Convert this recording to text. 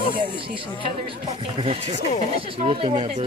You go. You see some feathers plucking. And this is normally what they